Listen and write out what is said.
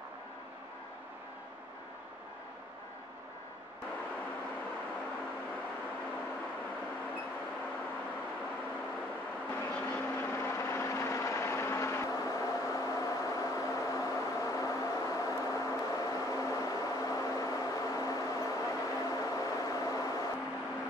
(no speech)